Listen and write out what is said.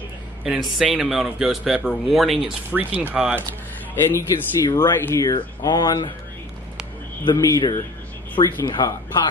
An insane amount of ghost pepper. Warning, it's freaking hot. And you can see right here on the meter, freaking hot.